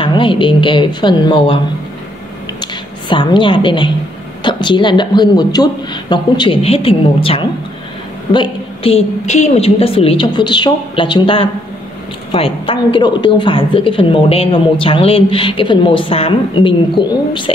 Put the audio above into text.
Này đến cái phần màu xám nhạt đây này, thậm chí là đậm hơn một chút, nó cũng chuyển hết thành màu trắng. Vậy thì khi mà chúng ta xử lý trong Photoshop là chúng ta phải tăng cái độ tương phản giữa cái phần màu đen và màu trắng lên. Cái phần màu xám mình cũng sẽ